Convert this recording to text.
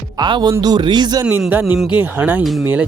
ಆ ಒಂದು ರೀಸನ್ನಿಂದ ನಿಮಗೆ ಹಣ ಇನ್ಮೇಲೆ.